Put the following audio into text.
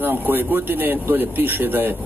Znam koje godine, dolje piše da je.